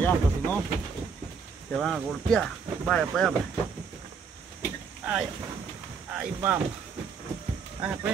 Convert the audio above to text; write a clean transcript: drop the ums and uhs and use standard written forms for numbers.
Llanta, si no, se van a golpear. Vaya para allá, pues. Ahí vamos. Ay, pues.